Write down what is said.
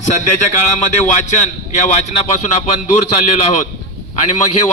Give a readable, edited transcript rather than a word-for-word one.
सध्याच्या काळामध्ये वाचन, या वाचनापासून आपण दूर चाललेलो आहोत आणि मग हे.